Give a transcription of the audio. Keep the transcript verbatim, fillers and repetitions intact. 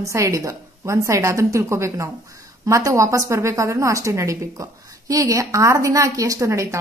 Side ಇದು ಒಂದ್ side, ಅದನ್ನ ತಿಳ್ಕೊಬೇಕು ನಾವು. ಮತ್ತೆ ವಾಪಸ್ ಬರ್ಬೇಕಾದ್ರೂ ಅಷ್ಟೇ ನಡಿಬೇಕು. ಹೀಗೆ ಆರ್ ದಿನ ಆಕಿ ಎಷ್ಟು ನಡೀತಾಳ.